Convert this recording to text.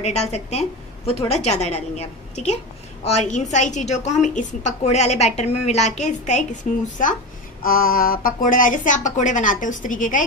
डाल सकते हैं, वो थोड़ा ज़्यादा डालेंगे आप, ठीक है। और इन सारी चीज़ों को हम इस पकौड़े वाले बैटर में मिला के इसका एक स्मूथ सा पकौड़े, जैसे आप पकौड़े बनाते हैं उस तरीके का।